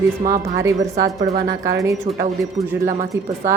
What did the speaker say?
દેશમાં ભારે વરસાદ પડવાના કારણે છોટાઉદેપુર જિલ્લામાંથી પસાર.